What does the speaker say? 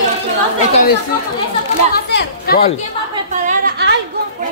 Entonces, ¿eso cómo va a ser? ¿Cuál? Cada quien va a preparar algo.